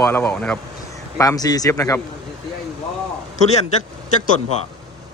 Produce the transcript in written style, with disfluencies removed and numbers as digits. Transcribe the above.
เราบอกนะครับปาล์ม40นะครับ เสียอยู่บ่ ทุเรียนจักต้นพ่อ